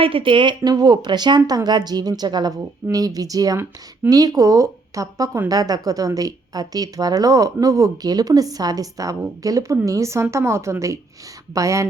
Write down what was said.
అయితే నువ్వు ప్రశాంతంగా జీవించగలవు. నీ విజయం నీకు తప్పకుండా దక్కుతుంది. అతి త్వరలో నువ్వు గెలుపుని సాధిస్తావు. గెలుపు నీ సొంతమవుతుంది. భయాన్ని.